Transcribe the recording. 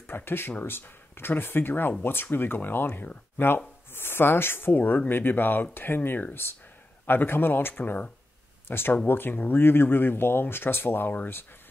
Practitioners to try to figure out what's really going on here. Now, fast forward maybe about 10 years, I become an entrepreneur. I start working really, really long, stressful hours.